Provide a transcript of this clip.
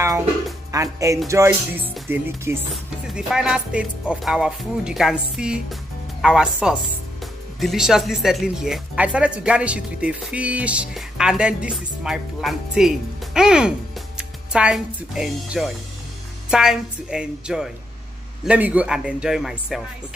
Down and enjoy this delicacy. This is the final state of our food. You can see our sauce deliciously settling here. I decided to garnish it with a fish, and then this is my plantain. Time to enjoy. Time to enjoy. Let me go and enjoy myself. Okay.